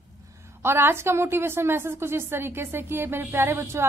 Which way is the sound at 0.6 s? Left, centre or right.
Right.